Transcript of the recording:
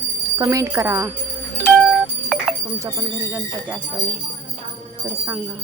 Comment करा. तुमच्या पण घरी गणपती असेल तर सांगा.